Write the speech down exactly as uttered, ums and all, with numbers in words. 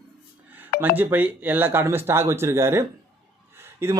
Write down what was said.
மஞ்சிப்பை எல்லா கார்டுமே ஸ்டாக் வச்சுருக்காரு. இது.